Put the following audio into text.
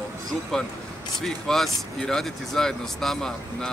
župan svih vas i raditi zajedno s nama na